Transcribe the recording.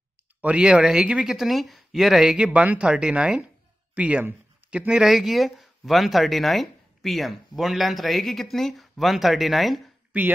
और ये रहेगी भी कितनी, ये रहेगी 139 pm। कितनी रहेगी ये? 139 pm। Bond length रहेगी कितनी? 139 pm।